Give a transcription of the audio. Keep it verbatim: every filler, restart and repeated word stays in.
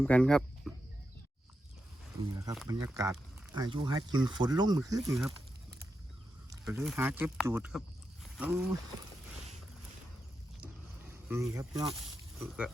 กันครับ นี่แหละครับบรรยากาศอายุหากินฝนลงเมื่อคืนนี่ครับ ก็เลยหาเก็บจูดครับ โอ้ย นี่ครับพี่น้องก็